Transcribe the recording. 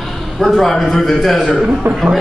We're driving through the desert.